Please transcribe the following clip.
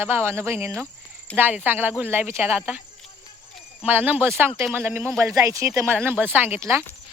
भावानं बहिणींनो, दारी चांगला घुललाय बिचारा. आता मला नंबर सांगतोय, म्हणलं मी मुंबईला जायची तर मला नंबर सांगितला.